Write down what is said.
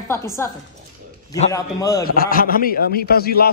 Fucking suffer. Get it out the mud. How many pounds you lost?